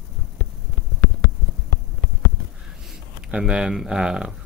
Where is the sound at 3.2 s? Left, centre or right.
Centre.